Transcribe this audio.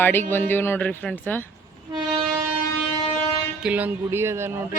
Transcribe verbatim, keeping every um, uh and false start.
ಗಾಡಿಗೆ ಬಂದೀವಿ ನೋಡ್ರಿ ಫ್ರೆಂಡ್ಸ. ಇಲ್ಲೊಂದು ಗುಡಿ ಅದ ನೋಡ್ರಿ.